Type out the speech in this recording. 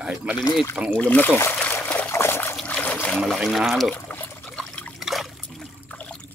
Kahit maliliit, pang ulam na to. Isang malaking nahalo.